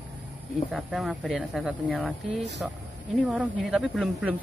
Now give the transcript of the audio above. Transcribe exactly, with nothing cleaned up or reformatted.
Di Instagram ngabari anak saya satunya lagi, kok ini warung gini, tapi belum belum.